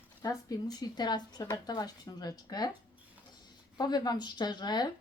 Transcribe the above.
Kaspi musi teraz przewertować książeczkę. Powiem Wam szczerze,